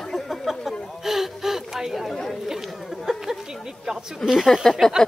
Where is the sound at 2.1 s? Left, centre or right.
Centre.